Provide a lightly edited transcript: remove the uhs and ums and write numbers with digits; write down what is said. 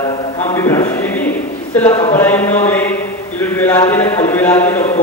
කම්බි brush එකකින් ඉස්සෙල්ලා කපලා ඉන්නවා මේ ඉලුටු වෙලා තියෙන කළු වෙලා තියෙන.